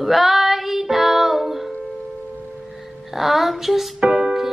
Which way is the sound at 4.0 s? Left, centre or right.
Centre.